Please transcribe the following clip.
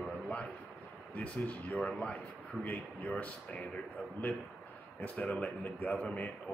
Life. This is your life. Create your standard of living instead of letting the government.